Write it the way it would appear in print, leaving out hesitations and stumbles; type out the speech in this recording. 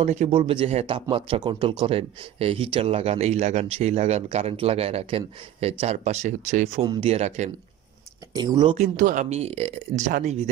অনেকে বলবে যে হ্যাঁ, তাপমাত্রা কন্ট্রোল করেন, হিটার লাগান, এই লাগান, সেই লাগান, কারেন্ট লাগায় রাখেন, চারপাশে হচ্ছে ফোম দিয়ে রাখেন। এগুলোও কিন্তু আমি জানি।